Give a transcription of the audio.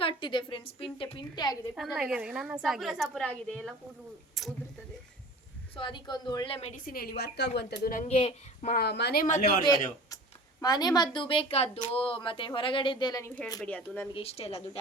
ಕಟ್ಟಿದೆ ಫ್ರೆಂಡ್ಸ್, ಪಿಂಟೆ ಪಿಂಟೆ ಆಗಿದೆ. ನನ್ನ ಸಪುರ ಸಪುರ ಆಗಿದೆ ಎಲ್ಲ, ಕೂದಲು ಉದುರ್ತದೆ. ಸೊ ಅದಕ್ಕೊಂದು ಒಳ್ಳೆ ಮೆಡಿಸಿನ್ ಹೇಳಿ, ವರ್ಕ್ ಆಗುವಂಥದ್ದು. ನಂಗೆ ಮನೆ ಮದ್ದು ಬೇಕಾದ್ದು, ಮತ್ತೆ ಹೊರಗಡೆದ್ದೆಲ್ಲ ನೀವು ಹೇಳ್ಬೇಡಿ, ಅದು ನನಗೆ ಇಷ್ಟ ಇಲ್ಲ ಅದು.